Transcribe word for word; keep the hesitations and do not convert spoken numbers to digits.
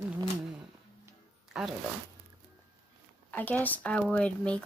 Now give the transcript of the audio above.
Mm, I don't know. I guess I would make.